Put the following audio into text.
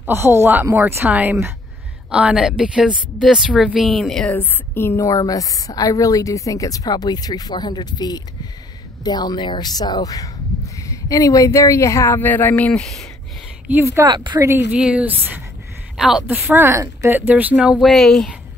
A whole lot more time on it because this ravine is enormous. I really do think it's probably 300-400 feet down there. So anyway, there you have it. I mean, you've got pretty views out the front, but there's no way.